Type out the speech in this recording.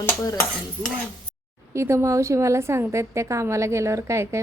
परत. इथं मावशी मला सांगतायत त्या कामाला गेल्यावर काय काय.